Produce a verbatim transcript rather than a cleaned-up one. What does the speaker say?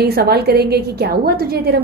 सवाल करेंगे कि क्या हुआ तुझे, तेरा।